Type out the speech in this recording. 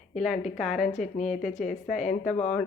ఇలాంటి కారం చట్నీ అయితే చేస్తా. ఎంత బాగుంటుంది.